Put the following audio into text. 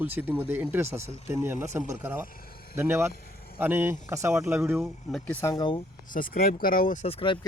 फुलशेतीमध्ये interest असेल त्यांनी यांना संपर्क करावा. धन्यवाद. आणि कसा वाटला व्हिडिओ नक्की सांगावं, सबस्क्राईब करावं. सबस्क्राईब.